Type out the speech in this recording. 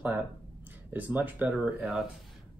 Plant is much better at